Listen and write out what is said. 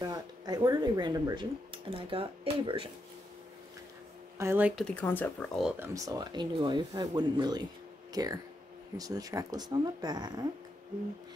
I ordered a random version, and I got a version. I liked the concept for all of them, so I knew I wouldn't really care. Here's the track list on the back.